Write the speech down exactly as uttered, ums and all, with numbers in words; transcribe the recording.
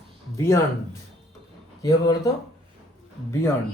Beyond. কী হবে বলতো? Beyond.